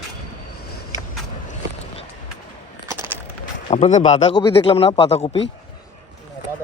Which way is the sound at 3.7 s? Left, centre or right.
Left.